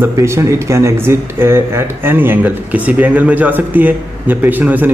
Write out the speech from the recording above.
The patient it can exit at any angle, किसी भी angle में जा सकती है, या पेशेंट में से।